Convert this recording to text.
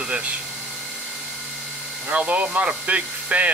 Of this. And although I'm not a big fan